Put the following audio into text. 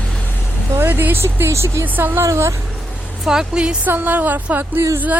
Böyle değişik değişik insanlar var. Farklı insanlar var, farklı yüzler.